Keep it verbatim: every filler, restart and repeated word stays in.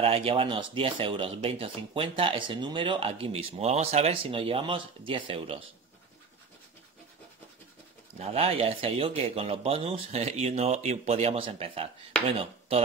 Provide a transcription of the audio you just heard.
Para llevarnos diez euros, veinte o cincuenta, ese número aquí mismo. Vamos a ver si nos llevamos diez euros. Nada, ya decía yo que con los bonus y no y podíamos empezar. Bueno, toda